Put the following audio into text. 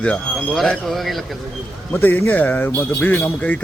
ಒಂದು ವಾರ ಆಯ್ತು, ಹೋಗಿಲ್ಲ ಕೆಲಸ. ಮತ್ತೆ ಹೆಂಗೆ ಮತ್ತೆ ಬಿ ನಮ್ಮ ಕೈ.